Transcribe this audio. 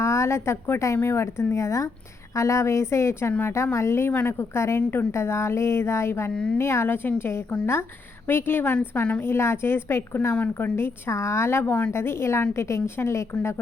చాలా తక్కువ టైమే పడుతుంది కదా, అలా వేసేయచ్చు అనమాట. మళ్ళీ మనకు కరెంట్ ఉంటుందా లేదా ఇవన్నీ ఆలోచన చేయకుండా వీక్లీ వన్స్ మనం ఇలా చేసి పెట్టుకున్నాం అనుకోండి, చాలా బాగుంటుంది. ఎలాంటి టెన్షన్ లేకుండా.